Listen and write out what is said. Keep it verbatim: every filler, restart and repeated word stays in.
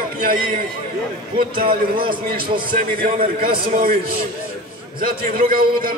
I Kutalj, vlasništvo Semir i Omer Kasumović. Zatim druga utakmica.